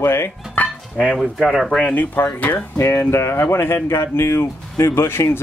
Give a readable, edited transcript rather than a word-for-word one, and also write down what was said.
Way. And we've got our brand new part here. And I went ahead and got new bushings.